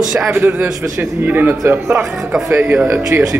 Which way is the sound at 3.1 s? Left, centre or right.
Right.